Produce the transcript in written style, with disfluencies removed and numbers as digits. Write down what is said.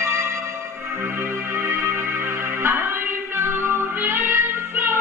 I know there's